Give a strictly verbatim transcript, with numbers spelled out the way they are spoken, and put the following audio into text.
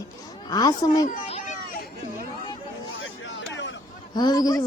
આ સમય હવે.